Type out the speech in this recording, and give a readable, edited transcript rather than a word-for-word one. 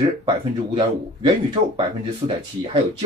5.5%，元宇宙4.71%，还有。